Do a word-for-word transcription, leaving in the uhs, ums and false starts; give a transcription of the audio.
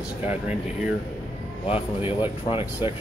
Sky Ramsey here, live from the electronics section.